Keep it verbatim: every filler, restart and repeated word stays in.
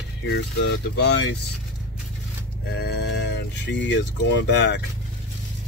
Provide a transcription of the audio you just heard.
Here's the device, and she is going back.